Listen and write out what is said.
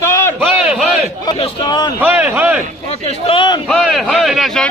High high Pakistan, high high Pakistan, high high.